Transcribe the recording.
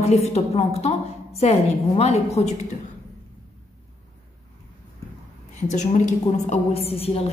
Les phytoplanctons ساهلين، هما les producteurs، حيت هما اللي كيكونوا في أول السلسلة.